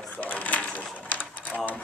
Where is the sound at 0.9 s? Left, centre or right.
Left.